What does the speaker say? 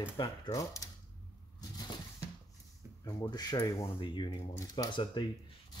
Backdrop, and we'll just show you one of the Union ones. But I said the